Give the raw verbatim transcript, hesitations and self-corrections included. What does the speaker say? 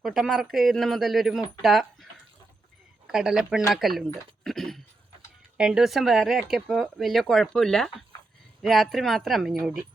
കുട്ടന്മാർക്ക് ഇന്ന് മുതലൊരു മുട്ട കടലപ്പിണ്ണാക്കല്ലുണ്ട്. രണ്ട് ദിവസം വേറെ ആക്കിയപ്പോൾ വലിയ കുഴപ്പമില്ല. രാത്രി മാത്രം അമ്മിഞ്ഞൂടി.